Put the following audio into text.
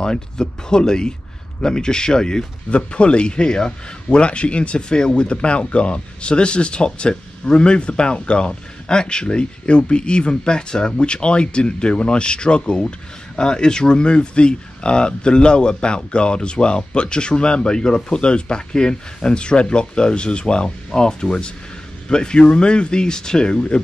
The pulley, let me just show you, the pulley here will actually interfere with the bout guard. So this is top tip, remove the bout guard. Actually, it would be even better, which I didn't do and I struggled, is remove the lower bout guard as well. But just remember, you've got to put those back in and thread lock those as well afterwards. But if you remove these two, it'll